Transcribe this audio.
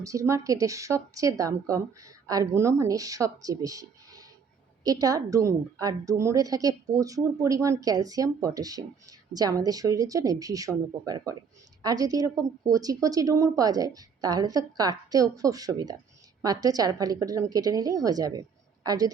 সবজির মার্কেটে সবচেয়ে দাম কম আর গুণমানের সবচেয়ে বেশি। এটা ডুমুর, আর ডুমুরে থাকে প্রচুর পরিমাণ ক্যালসিয়াম, পটাশিয়াম, যা আমাদের শরীরের জন্য ভীষণ উপকার করে। আর যদি এরকম কচি কচি ডুমুর পাওয়া যায় তাহলে তো কাটতেও খুব সুবিধা, মাত্র 4 ফালি করে এরকম কেটে নিলেই হয়ে যাবে। আর যদি